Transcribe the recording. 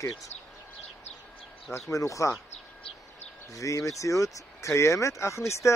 רק מנוחה. והיא מציאות קיימת אך נסתרת.